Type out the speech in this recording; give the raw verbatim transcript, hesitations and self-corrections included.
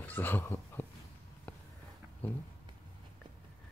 없어. 응?